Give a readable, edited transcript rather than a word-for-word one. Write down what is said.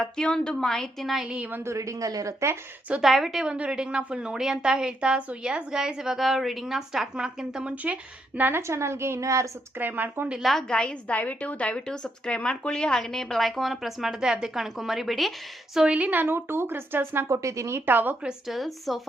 ಪ್ರತಿಯೊಂದು ಮಾಹಿತಿನ ಇಲ್ಲಿ ಈ ಒಂದು ರೀಡಿಂಗ್ ಅಲ್ಲಿ ಇರುತ್ತೆ. ಸೊ ದಯವಿಟ್ಟು ಈ ಒಂದು ರೀಡಿಂಗ್ನ ಫುಲ್ ನೋಡಿ ಅಂತ ಹೇಳ್ತಾ, so S guys, ಇವಾಗ ರೀಡಿಂಗ್ನ ಸ್ಟಾರ್ಟ್ ಮಾಡೋಕ್ಕಿಂತ ಮುಂಚೆ ನನ್ನ ಚಾನಲ್ಗೆ ಇನ್ನೂ ಯಾರು ಸಬ್ಸ್ಕ್ರೈಬ್ ಮಾಡ್ಕೊಂಡಿಲ್ಲ ಗೈಸ್, ದಯವಿಟ್ಟು ದಯವಿಟ್ಟು ಸಬ್ಸ್ಕ್ರೈಬ್ ಮಾಡ್ಕೊಳ್ಳಿ. ಹಾಗೆಯೇ bell icon press ಮಾಡೋದೇ ಯಾವುದೇ ಕಾರಣಕ್ಕೂ ಮರಿಬೇಡಿ. ಸೊ ಇಲ್ಲಿ ನಾನು ಟೂ ಕ್ರಿಸ್ಟಲ್ಸ್ನ ಕೊಟ್ಟಿದ್ದೀನಿ, tower crystals. So.